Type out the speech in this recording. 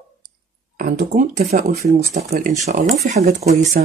عندكم تفاؤل في المستقبل إن شاء الله، في حاجات كويسة.